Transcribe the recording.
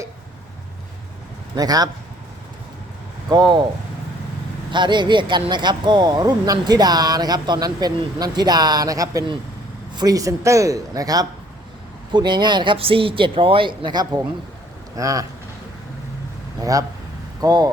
นะครับ ก็ ถ้าเรียกกันนะครับ ก็รุ่นนันทิดานะครับ ตอนนั้นเป็นนันทิดานะครับ เป็นฟรีเซนเตอร์นะครับ พูดง่ายๆนะครับ C 700นะครับผม นะครับ ก็